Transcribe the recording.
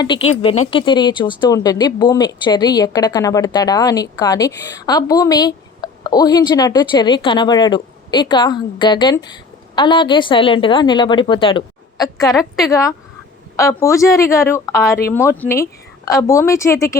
మాటికి వెనక్కి తిరిగి చూస్తూ ఉంటుంది భూమి, చెర్రీ ఎక్కడ కనబడతాడా అని. కానీ ఆ భూమి ఊహించినట్టు చెర్రీ కనబడడు. ఇక గగన్ అలాగే సైలెంట్గా నిలబడిపోతాడు. కరెక్ట్గా పూజారి గారు ఆ రిమోట్ని భూమి చేతికి.